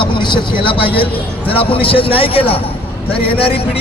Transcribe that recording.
आपण निषेध केला पाहिजे. जर आपण निषेध नाही केला तर येणारी पिढी.